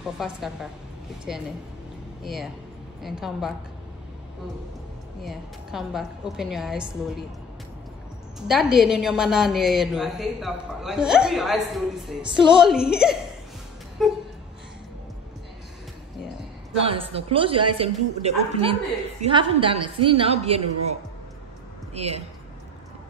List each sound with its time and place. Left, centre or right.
0.0 s a woman's voice: centre
5.2 s a woman's voice: centre
8.5 s a woman's voice: centre
16.8 s a woman's voice: centre
21.9 s a woman's voice: centre